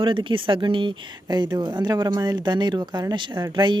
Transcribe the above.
ಅವರದಕ್ಕೆ ಸಗಣಿ ಇದು ಅಂದರೆ ಅವರ ಮನೇಲಿ ದನ ಇರುವ ಕಾರಣ ಡ್ರೈ.